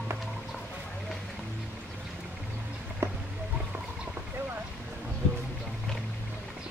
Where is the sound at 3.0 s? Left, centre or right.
Right.